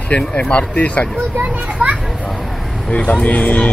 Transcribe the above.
Stesen MRT saja. Jadi kami